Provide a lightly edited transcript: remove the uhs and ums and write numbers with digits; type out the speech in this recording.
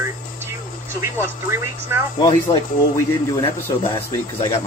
So he wants 3 weeks now? Well, he's like, well, we didn't do an episode last week because I got my